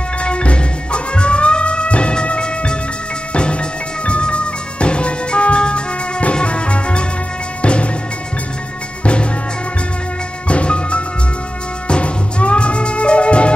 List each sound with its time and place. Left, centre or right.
0.2 s music: left
9.0 s music: left
10.5 s music: left